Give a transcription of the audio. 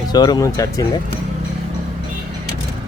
Showroom నుంచి వచ్చింది.